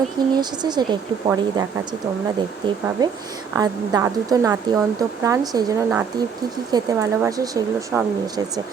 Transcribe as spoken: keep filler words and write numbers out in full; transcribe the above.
কী নিয়ে এসেছে সেটা একটু পরেই দেখাচ্ছি, তোমরা দেখতেই পাবে। আর দাদু তো নাতি অন্তপ্রাণ, সেই জন্য নাতি কী কী খেতে ভালোবাসে সেগুলো সব নিয়ে এসেছে।